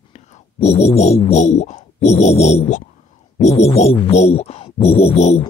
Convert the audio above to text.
Whoa, whoa, whoa, whoa, whoa, whoa, whoa, whoa, whoa, whoa, whoa, whoa, whoa, whoa.